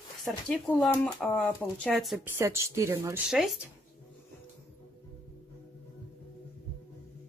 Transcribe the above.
С артикулом получается 5406.